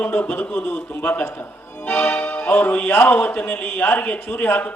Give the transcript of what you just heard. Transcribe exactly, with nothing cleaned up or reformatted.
ಬದುಕುವುದು ತುಂಬಾ ಕಷ್ಟ. ಅವರು ಯಾವ ಹೊತ್ತಿನಲ್ಲಿ ಯಾರಿಗೆ ಚೂರಿ ಹಾಕುತ್ತಾರೆ.